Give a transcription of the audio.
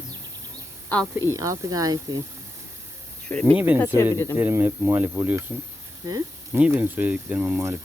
Altı iyi. Altı gayet iyi. Şöyle bir tık Niye benim açabilirim. söylediklerime hep muhalif oluyorsun? He? Niye benim söylediklerime muhalif